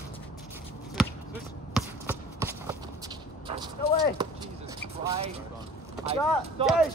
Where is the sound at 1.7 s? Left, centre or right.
Centre.